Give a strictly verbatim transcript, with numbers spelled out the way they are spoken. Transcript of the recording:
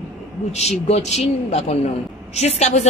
Gucci, Gotchin, pa konn non. Jiska prezan.